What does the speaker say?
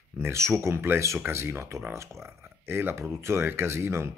nel suo complesso casino attorno alla squadra. E la produzione del casino è un